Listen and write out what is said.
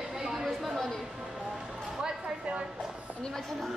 Maggie, where's my money? What? Sorry, Taylor. I need my $10.